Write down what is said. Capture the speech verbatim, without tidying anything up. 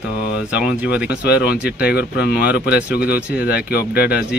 ତ ଚାଲନ୍ତୁ ଯିବା ଦେଖିବା। ରଞ୍ଜିତ ଟାଇଗର ପୁରା ନୂଆ ରୂପରେ ଆସିବାକୁ ଯାଉଛି, ଯାହାକି ଅପଡେଟ୍ ଆଜି।